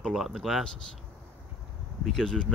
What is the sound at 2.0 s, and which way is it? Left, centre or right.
Speech, centre.